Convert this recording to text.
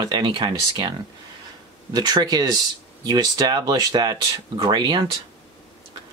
With any kind of skin. The trick is you establish that gradient.